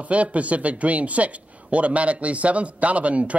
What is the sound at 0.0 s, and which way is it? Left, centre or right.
A man's voice, right.